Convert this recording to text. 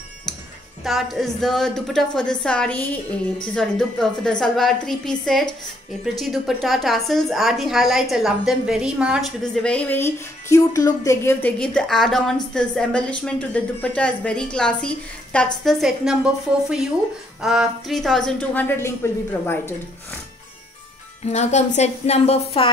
That is the dupatta for the sari, for the salwar three-piece set. A pretty dupatta. Tassels are the highlight. I love them very much because they're very, very cute look they give. They give the add-ons. This embellishment to the dupatta is very classy. That's the set number 4 for you. 3200 link will be provided. Now comes set number 5.